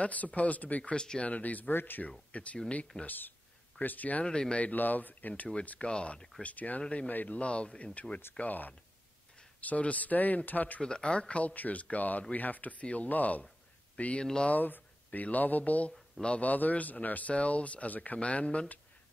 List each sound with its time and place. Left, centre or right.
0.0 s speech: left
0.9 s speech: centre
1.3 s speech: left
2.3 s speech: left
3.1 s speech: left
4.3 s speech: centre
6.4 s speech: left
10.8 s speech: centre
14.2 s speech: centre
14.5 s speech: left
16.4 s speech: left